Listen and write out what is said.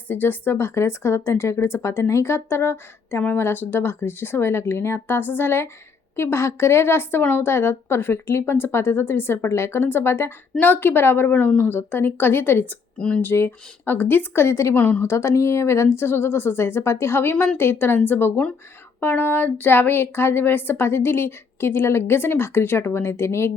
जास्तीत जास्त भाकऱ्याच खातात, त्यांच्या इकडे चपात्या नाही खात. तर त्यामुळे मलासुद्धा भाकरीची सवय लागली. आणि आता असं झालं आहे की भाकऱ्या जास्त बनवता येतात परफेक्टली, पण चपात्याचा तर विसर पडला आहे. कारण चपात्या न की बराबर बनवून होतात आणि कधीतरीच, म्हणजे अगदीच कधीतरी बनवून होतात. आणि वेदांतीचं सुद्धा तसंच आहे, चपाती हवी म्हणते इतरांचं बघून, पण ज्यावेळी एखाद्या वेळेस चपाती दिली की तिला लगेच आणि भाकरीची आठवण येते. आणि एक